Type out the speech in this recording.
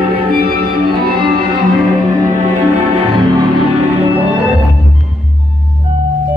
(no speech)